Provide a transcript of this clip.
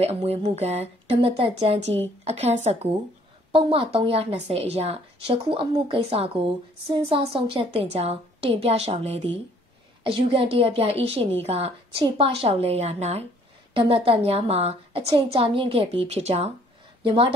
အမွေမှုကံဓမ္မသက်ကျမ်းကြီးအခန်း19ပုံမှ320အရယခုအမှုကိစ္စကိုစဉ်းစားဆုံးဖြတ်သင့်ကြောင်းတင်ပြလျှောက်လဲသည်။အယူခံတရားပြိုင်ဤရှိနေကခြေပလျှောက်လဲရာ၌ဓမ္မသက်များမှာအချိန်ကြာမြင့်ခဲ့ပြီးဖြစ်ကြောင်းမြန်မာ။